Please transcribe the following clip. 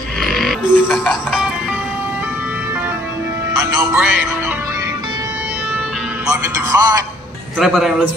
Unknown Brain, Marvin Devine. ഇത്രേ പറയാനുള്ളൂ.